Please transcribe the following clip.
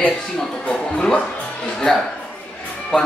Si no tocó con grúa, es grave.